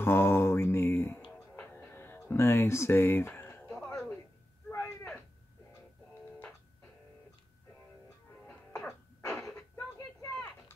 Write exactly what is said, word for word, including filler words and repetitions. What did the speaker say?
Oh, we need. Nice save.